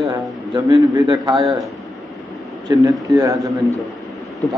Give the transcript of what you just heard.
हैं, जमीन भी दिखाए हैं, चिन्हित किए हैं जमीन को। तो।